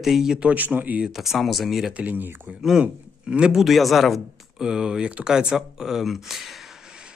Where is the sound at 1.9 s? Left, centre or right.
Right.